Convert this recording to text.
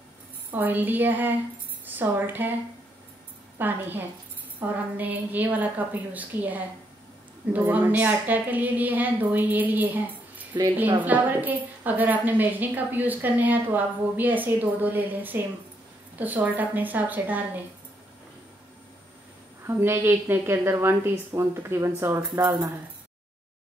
Oil लिया है, salt है, पानी है और हमने ये वाला कप यूज़ किया है। दो हमने आटा के लिए लिए हैं, दो ये लिए हैं प्लेन फ्लावर के। अगर आपने measuring cup use करने हैं तो आप वो भी ऐसे ही दो दो ले लें सेम। तो सॉल्ट अपने हिसाब से डाल लें। हमने ये इतने के अंदर 1 टीस्पून तकरीबन सॉल्ट डालना है।